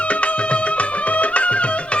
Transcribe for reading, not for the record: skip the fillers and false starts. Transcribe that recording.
(no speech)